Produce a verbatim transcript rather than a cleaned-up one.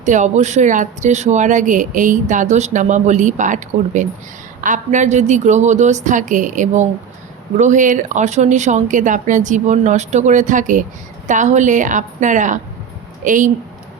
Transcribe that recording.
অবশ্যই রাত্রে শোয়ার আগে এই দ্বাদশ নামাবলী পাঠ করবেন। আপনার যদি গ্রহদোষ থাকে এবং গ্রহের অশনি সংকেত আপনার জীবন নষ্ট করে থাকে, তাহলে আপনারা এই।